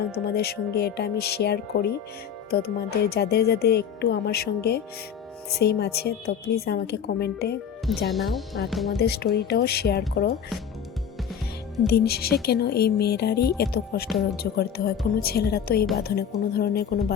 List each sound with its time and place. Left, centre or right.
0.1 s speech: left
8.0 s speech: centre
9.0 s speech: left
11.9 s speech: left